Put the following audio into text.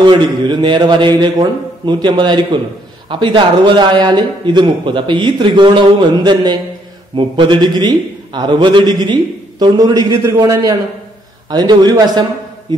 60 degree. ഒരു നേരെ വരയിലെ കോൺ 180 ആയിരിക്കുമല്ലോ. അപ്പൊ ഇത് 60 ആയാൽ ഇത് 30. അപ്പൊ ഈ ത്രികോണവും എന്തന്നെ? 30 degree, 60 degree, 90 degree ത്രികോണം തന്നെയാണ്. അതിന്റെ ഒരു വശം.